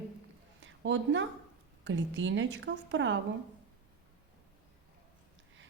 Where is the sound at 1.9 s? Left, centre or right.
Right.